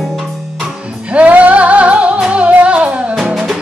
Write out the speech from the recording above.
Oh.